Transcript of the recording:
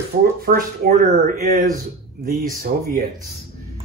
First order is the Soviets.